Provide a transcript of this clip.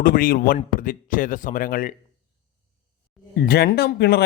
തൊടുപുഴയിൽ വൻ പ്രതിഷേധ സമരങ്ങൾ. രണ്ടാം പിണറായി.